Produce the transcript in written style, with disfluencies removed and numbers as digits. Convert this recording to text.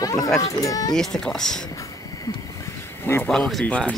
Komt nog uit de eerste klas. Die ploompjes.